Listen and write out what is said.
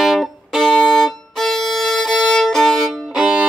(no speech)